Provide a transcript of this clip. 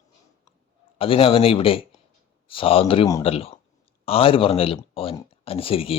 അതിനവന് ഇവിടെ സ്വാതന്ത്ര്യമുണ്ടല്ലോ. ആര് പറഞ്ഞാലും അവൻ അനുസരിക്കുകയില്ല.